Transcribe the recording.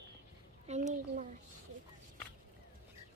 I need my shoes.